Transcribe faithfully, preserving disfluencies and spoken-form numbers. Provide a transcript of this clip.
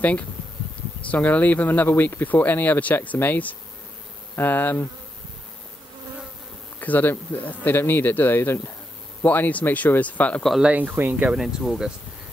Think. So I'm gonna leave them another week before any other checks are made, um, 'cause I don't, they don't need it, do they? They don't. What I need to make sure is the fact I've got a laying queen going into August.